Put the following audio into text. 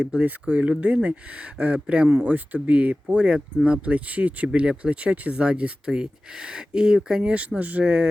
Близької людини, прямо ось тобі поряд на плечі, чи біля плеча, чи ззаді стоїть. І, звісно ж,